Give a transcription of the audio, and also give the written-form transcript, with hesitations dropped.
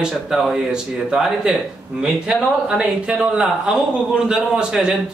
શકતા હોઈએ છીએ. તો આ રીતે મિથેનોલ અને ઇથેનોલના અમુક ગુણધર્મો છે જે.